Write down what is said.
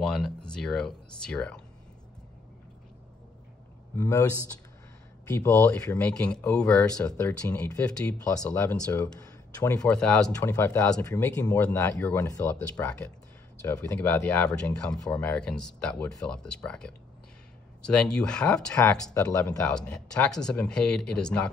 100. Most people, if you're making over, so 13,850 plus 11, so 24,000, 25,000, if you're making more than that, you're going to fill up this bracket. So if we think about the average income for Americans, that would fill up this bracket. So then you have taxed that 11,000. Taxes have been paid. It is not